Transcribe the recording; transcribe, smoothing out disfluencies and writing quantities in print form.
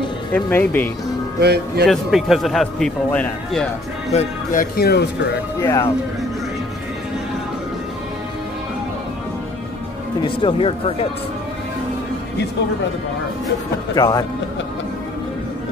It may be. But yeah, just because it has people in it. Yeah, but yeah, Kino is correct. Yeah. Can you still hear crickets? He's over by the bar. God.